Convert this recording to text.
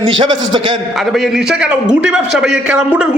নিশা বেচস তো কেন? আরে ভাইয়া, নিশা কেন? গুটি ব্যবসা ভাইয়া, ক্যারাম বোর্ডের।